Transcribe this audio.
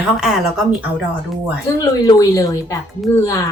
ห้องแอร์แล้วก็มี outdoor ด้วย ซึ่งลุยๆเลยแบบเหงื่อ